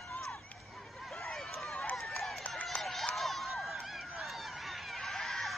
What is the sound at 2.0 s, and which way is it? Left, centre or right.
Run, centre.